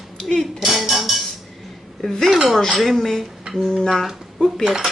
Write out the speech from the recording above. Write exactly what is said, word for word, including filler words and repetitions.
I teraz wyłożymy na upieczone.